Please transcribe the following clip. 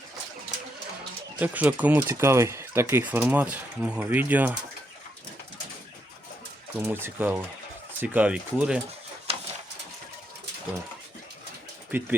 Так що, кому цікавий такий формат мого відео, кому цікаво, цікаві кури, то підписуйтесь.